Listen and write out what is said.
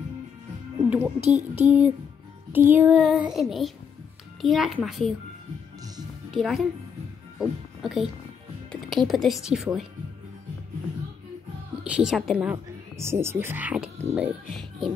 Do you, Immy? Do you like Matthew? Do you like him? Oh, okay. Can you put those teeth away? She's had them out since we've had him.